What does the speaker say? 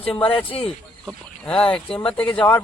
চেম্বারে আছি। হ্যাঁ, চেম্বার থেকে যাওয়ার।